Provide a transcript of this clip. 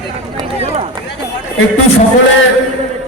একটু সকলে।